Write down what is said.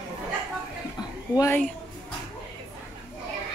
Why?